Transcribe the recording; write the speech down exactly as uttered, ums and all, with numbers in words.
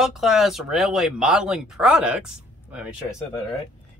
World-class railway modeling products. Let me make sure I said that right.